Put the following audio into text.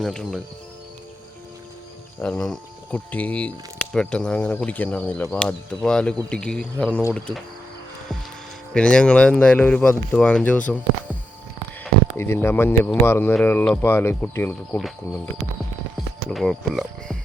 പറഞ്ഞിട്ടുണ്ട്. കാരണം കുട്ടി പെട്ടെന്ന് അങ്ങനെ കുടിക്കണ്ടായിരുന്നില്ല. അപ്പോൾ ആദ്യത്തെ പാല് കുട്ടിക്ക് കറന്നു കൊടുത്തു. പിന്നെ ഞങ്ങൾ എന്തായാലും ഒരു 10-15 ദിവസം ഇതിന്റെ മഞ്ഞപ്പ് മാറുന്നവരെയുള്ള പാല് കുട്ടികൾക്ക് കൊടുക്കുന്നുണ്ട്. കുഴപ്പമില്ല.